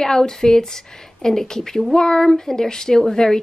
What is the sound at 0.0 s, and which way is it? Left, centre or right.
Speech, centre.